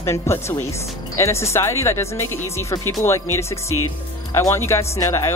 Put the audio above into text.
Been put to waste. In a society that doesn't make it easy for people like me to succeed, I want you guys to know that I